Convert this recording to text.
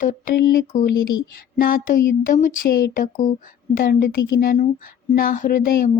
తొట్రిల్లి కూలిరి. నాతో యుద్ధము చేయుటకు దండు దిగినను నా హృదయము.